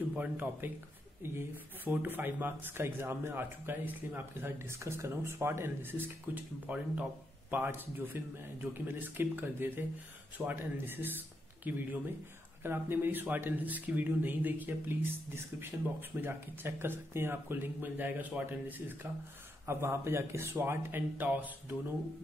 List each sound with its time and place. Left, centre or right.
0.1 s a man's voice: centre